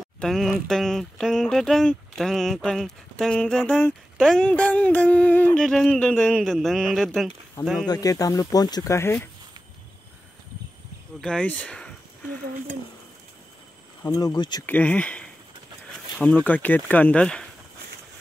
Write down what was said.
टंग टंग टंग टंग टंग टंग टंग टंग टंग टंग टंग टंग टंग टंग टंग टंग। हम लोग का खेत हम लोग पहुंच चुका है। तो गाइस हम लोग घुस चुके हैं हम लोग का खेत का अंदर।